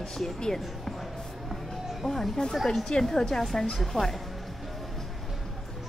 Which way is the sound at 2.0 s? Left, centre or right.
Centre.